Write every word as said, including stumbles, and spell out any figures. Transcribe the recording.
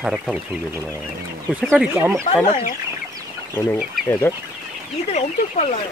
파랗다고 청개구나. 그 색깔이 까마, 까마. 어느 애들? 얘들 엄청 빨라요.